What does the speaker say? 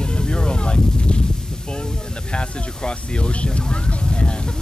In the mural, like the boat and the passage across the ocean and